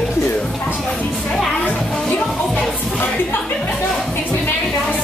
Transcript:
Thank you. You don't open.